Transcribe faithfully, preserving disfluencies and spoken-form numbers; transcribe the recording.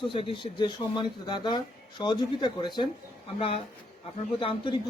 সোসাইটির যে সম্মানিত দাদা সহযোগিতা করেছেন, আমরা আপনার প্রতি আন্তরিক।